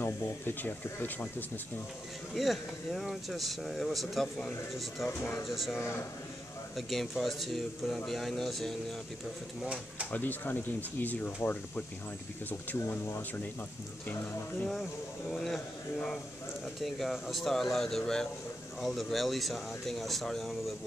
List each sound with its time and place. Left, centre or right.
0.0 s speech: left
2.3 s speech: centre
6.9 s speech: centre
9.6 s speech: centre
10.1 s speech: left
12.4 s speech: left
14.0 s speech: left
14.7 s speech: centre